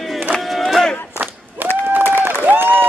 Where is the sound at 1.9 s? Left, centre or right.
Right.